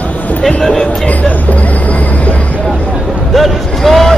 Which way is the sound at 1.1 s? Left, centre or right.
Left.